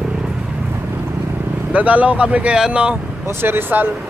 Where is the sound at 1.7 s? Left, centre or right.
Centre.